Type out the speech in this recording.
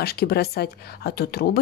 Бросать, а то трубочки.